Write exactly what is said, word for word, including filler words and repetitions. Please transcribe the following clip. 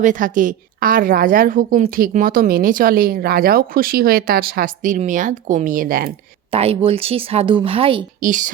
থাকে আর রাজার হুকুম ঠিকমতো মেনে চলে, রাজাও খুশি হয়ে তার শাস্তির মেয়াদ কমিয়ে দেন। তাই বলছি সাধু ভাই, ঈশ্বর।